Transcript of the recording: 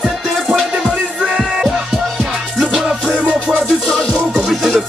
C'était pour la dévaliser. Le balafré, mon foi du sage, compliqué de.